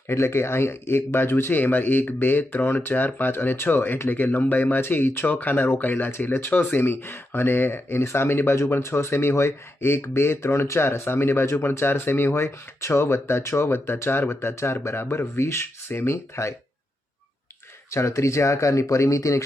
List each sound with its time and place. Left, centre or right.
0.1 s speech: left
17.9 s speech: left